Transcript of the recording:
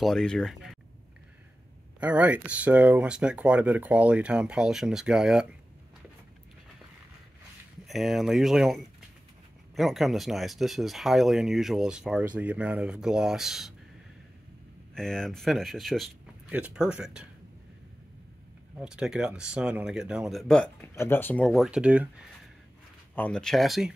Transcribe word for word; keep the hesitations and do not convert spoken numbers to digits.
A lot easier. All right, so I spent quite a bit of quality time polishing this guy up, and they usually don't they don't come this nice. This is highly unusual as far as the amount of gloss and finish. It's just, it's perfect. I'll have to take it out in the sun when I get done with it, but I've got some more work to do on the chassis.